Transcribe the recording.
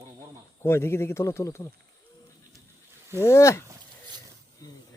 কই দেখি দেখি, তোলো তোলো তোলো। এ।